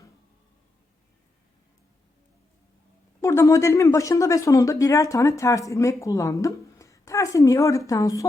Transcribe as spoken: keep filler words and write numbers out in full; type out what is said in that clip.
Burada modelimin başında ve sonunda birer tane ters ilmek kullandım. Ters ilmeği ördükten sonra